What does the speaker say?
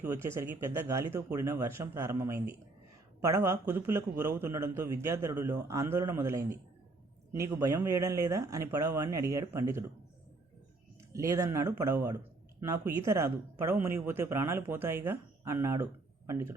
వచ్చేసరికి పెద్ద గాలితో కూడిన వర్షం ప్రారంభమైంది. పడవ కుదుపులకు గురవుతుండడంతో విద్యాధరుడిలో ఆందోళన మొదలైంది. నీకు భయం వేయడం లేదా అని పడవవాడిని అడిగాడు పండితుడు. లేదన్నాడు పడవవాడు. నాకు ఈత రాదు, పడవ మునిగిపోతే ప్రాణాలు పోతాయిగా అన్నాడు పండితుడు.